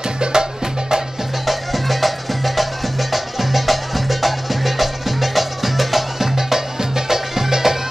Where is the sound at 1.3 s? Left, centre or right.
Centre.